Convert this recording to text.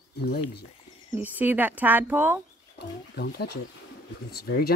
And legs yet. You see that tadpole? Don't touch it. It's very gentle.